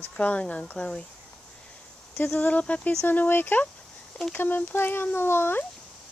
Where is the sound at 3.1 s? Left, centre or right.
Left.